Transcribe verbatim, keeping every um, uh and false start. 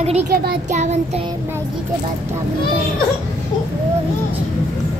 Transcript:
Maggi के बाद क्या बनता है? मैगी के बाद क्या बनता है? वो।